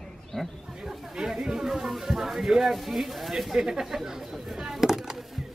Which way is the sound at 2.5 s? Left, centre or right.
Centre.